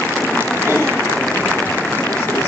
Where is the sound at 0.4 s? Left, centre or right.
Left.